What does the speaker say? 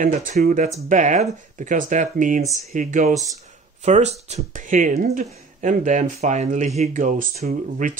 And a 2, that's bad, because that means he goes first to pinned, and then finally he goes to